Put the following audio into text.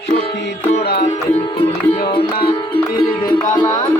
সখী তোরা প্রেম করিও না, পীড়িত বালা।